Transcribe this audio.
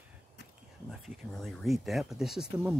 I don't know if you can really read that, but this is the